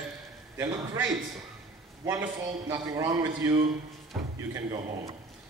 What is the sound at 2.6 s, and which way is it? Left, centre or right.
Speech, centre.